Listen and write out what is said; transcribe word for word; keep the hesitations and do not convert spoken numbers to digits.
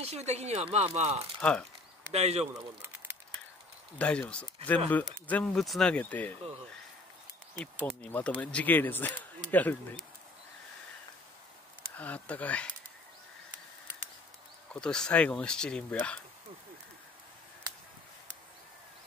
終的にはまあまあはい。大丈夫なもんな。大丈夫です。全部全部つなげて一本にまとめ、時系列でやるんで。あ、あったかい。今年最後の七輪部や。